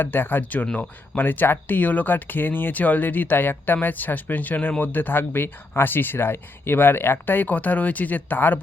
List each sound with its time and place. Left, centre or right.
0.0 s speech: left